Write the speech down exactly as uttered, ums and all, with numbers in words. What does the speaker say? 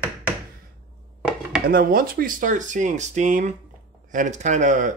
And then once we start seeing steam and it's kind of